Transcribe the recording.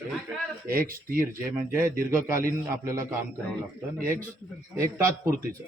एक स्थिर जे म्हणजे दीर्घकालीन आपल्याला काम करावं लागतं आणि एक एक तात्पुरतीचं.